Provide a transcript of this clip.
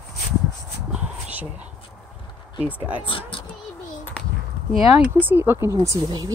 Show you these guys. Yeah, you can see, look in here and see the baby.